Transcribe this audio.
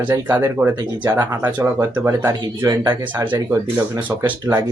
Surgery কাদের করে থাকি? যারা হাঁটাচলা করতে পারে তার হিপ জয়েন্টটাকে সার্জারি করে দিলে, ওখানে সকেট লাগিয়ে।